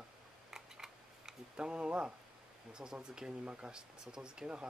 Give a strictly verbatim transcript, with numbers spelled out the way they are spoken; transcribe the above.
いったものはもう外付けに任し、外付けの。